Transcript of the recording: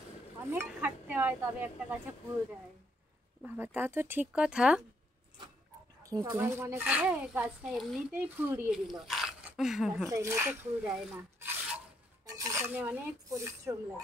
অনেক খাটতে হয় তবে একটা গাছে ফুল দেয়। বাবা, তা তো ঠিক কথা, কিন্তু সবাই মনে করে গাছটা এমনিতেই ফুল দিয়ে দিল, গাছটা এমনিতে ফুল দেয় না, তার পিছনে অনেক পরিশ্রম লাগে।